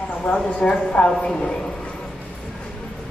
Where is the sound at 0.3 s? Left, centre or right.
Left.